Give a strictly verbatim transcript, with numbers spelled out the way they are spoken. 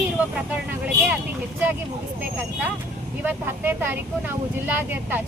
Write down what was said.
ಇರುವ ಪ್ರಕರಣಗಳಿಗೆ ಅತಿ ಹೆಚ್ಚಾಗಿ ಮುಗಿಸ್ಬೇಕಂತ ಇವತ್ತು ಹತ್ತನೇ ತಾರೀಕು ನಾವು ಜಿಲ್ಲಾದ್ಯಂತ.